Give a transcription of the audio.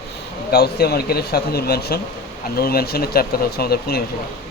গাউসিয়া মার্কেটের সাথে নূর ম্যানশন, আর নূর ম্যানশনের চারতলা হচ্ছে আমাদের পূর্ণিমা শাড়ি।